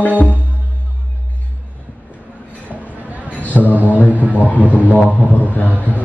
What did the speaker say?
Assalamualaikum warahmatullahi wabarakatuh.